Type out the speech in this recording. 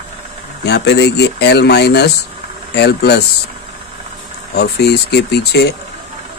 यहाँ पे देखिए L minus L plus और फिर इसके पीछे।